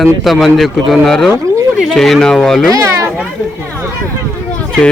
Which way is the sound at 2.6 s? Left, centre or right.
Right.